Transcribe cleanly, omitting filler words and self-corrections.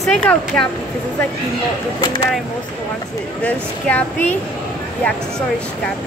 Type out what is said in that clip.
Take out Cappy because it's like the thing that I most wanted. This Cappy, the accessory Cappy.